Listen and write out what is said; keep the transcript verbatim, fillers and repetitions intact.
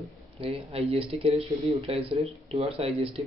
The I G S T credit should be utilized towards I G S T.